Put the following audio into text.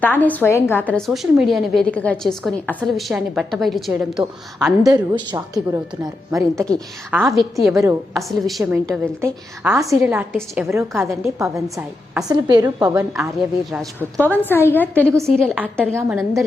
తానే స్వయంగా తన సోషల్ మీడియాని వేదికగా చేసుకుని అసలు విషయాన్ని బట్టబయలు చేయడంతో అందరూ షాక్కి గురవుతున్నారు. మరి ఇంతకీ ఆ వ్యక్తి ఎవరో, అసలు విషయం ఏంటో వెళ్తే ఆ సీరియల్ ఆర్టిస్ట్ ఎవరో కాదండి, పవన్ సాయి. అసలు పేరు పవన్ ఆర్యవీర్ రాజ్పుత్. పవన్ సాయిగా తెలుగు సీరియల్ యాక్టర్ గా మనందరి